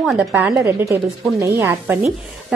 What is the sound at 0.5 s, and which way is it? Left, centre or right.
Speech, centre.